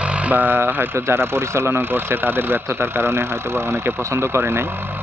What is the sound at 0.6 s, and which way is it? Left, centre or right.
Speech, right.